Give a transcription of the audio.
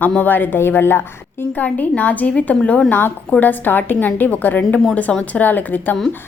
అమ్మవారి దయ వల్ల. ఇంకా అండి, నా జీవితంలో నాకు కూడా స్టార్టింగ్ అండి ఒక 2-3 సంవత్సరాల క్రితం.